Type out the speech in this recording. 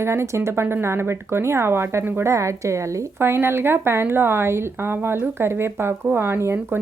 కానీ చింతపండు నానబెట్టుకొని ఆ వాటర్ని కూడా యాడ్ చేయాలి. ఫైనల్గా ప్యాన్లో ఆయిల్, ఆవాలు, కరివేపాకు, ఆనియన్, కొన్ని.